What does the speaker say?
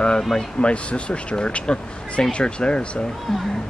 My sister's church, same church there, so.